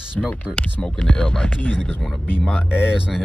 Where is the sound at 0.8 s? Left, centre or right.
Centre.